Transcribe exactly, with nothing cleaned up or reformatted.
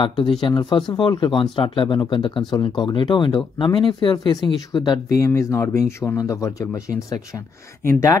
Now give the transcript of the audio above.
Back to the channel. First of all, click on Start Lab and open the console incognito window. Now many of you are facing issue that V M is not being shown on the virtual machine section. In that